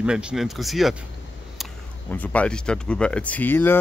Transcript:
Menschen interessiert. Und sobald ich darüber erzähle,